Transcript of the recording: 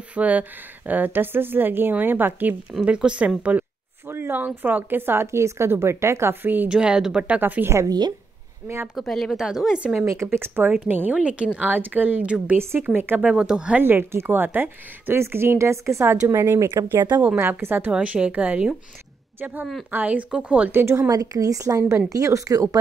Tassels लगे हुए हैं, बाकी बिल्कुल simple. Full long frock के साथ ये इसका दुपट्टा है, काफ़ी जो है दुपट्टा काफ़ी हैवी है। मैं आपको पहले बता दूं, वैसे मैं मेकअप एक्सपर्ट नहीं हूँ, लेकिन आजकल जो बेसिक मेकअप है वो तो हर लड़की को आता है। तो इस ग्रीन ड्रेस के साथ जो मैंने मेकअप किया था वो मैं आपके साथ थोड़ा शेयर कर रही हूँ। जब हम आइज़ को खोलते हैं, जो हमारी क्रीज लाइन बनती है उसके ऊपर।